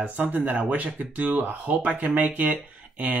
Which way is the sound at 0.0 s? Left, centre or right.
Right.